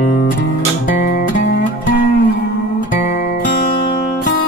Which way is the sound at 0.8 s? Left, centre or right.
Left.